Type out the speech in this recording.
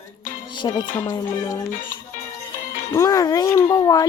Şebeke maymunu olmuş. Bunlar Rainbow.